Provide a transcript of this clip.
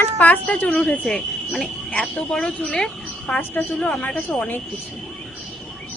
পাঁচটা চুল উঠেছে, মানে এত বড় চুলে পাঁচটা চুলও আমার কাছে অনেক কিছু।